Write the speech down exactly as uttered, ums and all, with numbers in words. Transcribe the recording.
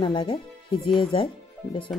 নালাগে, সিজিয়ে যায় বেচন।